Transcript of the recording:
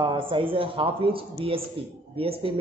Size है half inch BSP। BSP।